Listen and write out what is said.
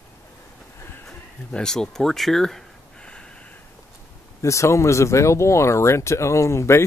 Nice little porch here. This home is available on a rent-to-own basis.